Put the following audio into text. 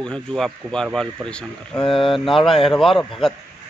हैं जो आपको बार बार परेशान कर रहे हैं? नारायण अहिरवार और भगत।